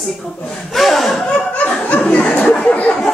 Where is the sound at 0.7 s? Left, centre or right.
Centre.